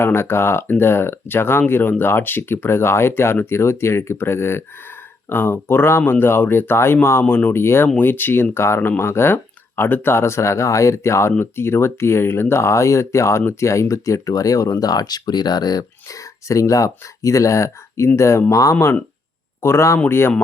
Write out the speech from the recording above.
னாக்கா இந்த ஜஹாங்கீர் வந்து ஆட்சிக்கு பிறகு 1627க்கு பிறகு குர்ராம் வந்து அவருடைய தாய்மாமனுடைய முயற்சியின் காரணமாக அடுத்த அரசராக 1627லேருந்து 1658 வரை அவர் வந்து ஆட்சி புரிகிறாரு. சரிங்களா? இதில் இந்த மாமன் குர்ராமுடைய.